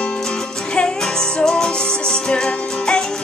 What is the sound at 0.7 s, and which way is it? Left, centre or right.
Music, centre.